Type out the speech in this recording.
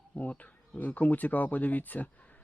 От. Кому цікаво, подивіться.